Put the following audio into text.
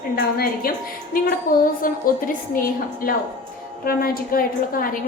ഉണ്ടാവുന്നതായിരിക്കും. നിങ്ങളുടെ പേഴ്സൺ ഒത്തിരി സ്നേഹം, ലവ്, റൊമാൻറ്റിക് ആയിട്ടുള്ള കാര്യങ്ങൾ.